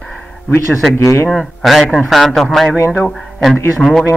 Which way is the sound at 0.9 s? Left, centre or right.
Left.